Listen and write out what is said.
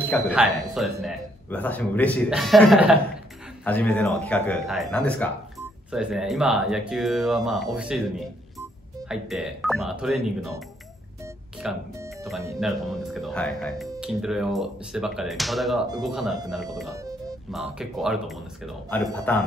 企画ですね。はい、そうですね。私も嬉しいです。初めての企画、はい。何ですか？そうですね、今野球はまあオフシーズンに入って、まあトレーニングの期間とかになると思うんですけど、はいはい。筋トレをしてばっかで体が動かなくなることがまあ結構あると思うんですけど、あるパターン。